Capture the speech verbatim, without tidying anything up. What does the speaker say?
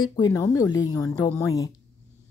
Queen Naomi ò lè yọ̀ǹda ọmọ yẹn.